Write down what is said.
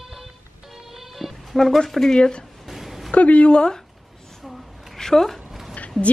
Маргош, привет. Как дела? Шо?